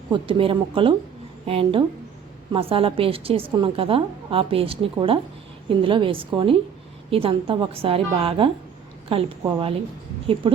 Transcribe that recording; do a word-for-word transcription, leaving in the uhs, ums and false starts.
కొత్తిమీర ముక్కలు and masala paste చేసుకున్నాం కదా, ఆ పేస్ట్ని కూడా ఇందులో వేసుకొని ఇదంతా ఒకసారి బాగా కలుపుకోవాలి. ఇప్పుడు.